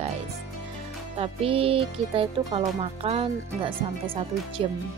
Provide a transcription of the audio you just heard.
Guys. Tapi kita itu kalau makan nggak sampai 1 jam.